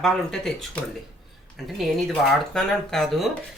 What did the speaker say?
డబ్బాలు ఉంటే తెచ్చుకోండి. అంటే నేను ఇది వాడుతున్నానని కాదు.